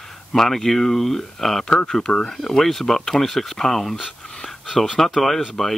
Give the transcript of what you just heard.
Montague Paratrooper. It weighs about 26 pounds, so it's not the lightest bike.